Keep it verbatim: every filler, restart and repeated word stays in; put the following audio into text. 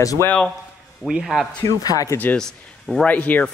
As well, we have two packages right here.